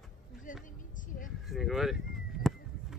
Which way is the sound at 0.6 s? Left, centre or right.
Left.